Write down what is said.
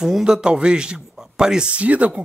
Talvez parecida com